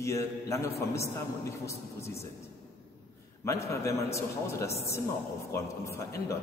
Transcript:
Wir lange vermisst haben und nicht wussten, wo sie sind. Manchmal, wenn man zu Hause das Zimmer aufräumt und verändert,